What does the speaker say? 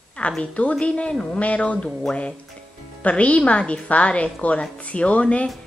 Abitudine numero 2. Prima di fare colazione,